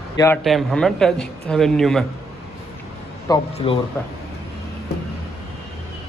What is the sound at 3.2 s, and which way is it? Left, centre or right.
Speech, centre.